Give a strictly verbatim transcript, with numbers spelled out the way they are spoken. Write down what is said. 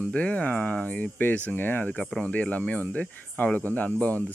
வந்து பேசுங்க. அதுக்கப்புறம் வந்து எல்லாமே வந்து அவளுக்கு வந்து அன்பாக வந்து.